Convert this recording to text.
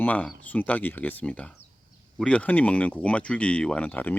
고구마 순따기 하겠습니다. 우리가 흔히 먹는 고구마 줄기와는 다릅니다.